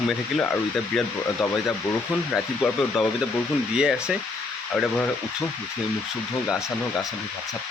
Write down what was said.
সোমাই থাকিলোঁ। আৰু এতিয়া বিৰাট দবা পিটা বৰষুণ, ৰাতিপুৱাৰ পৰা দবা পিটা বৰষুণ দিয়ে আছে। আৰু এতিয়া বঢ়িয়াকৈ উঠোঁ, উঠি মুখ চুখ ধুওঁ, গা চা ধুওঁ, গা চা ধুই ভাত চাত।